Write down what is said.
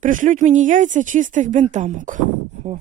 Пришлють мені яйця чистих бентамок. О.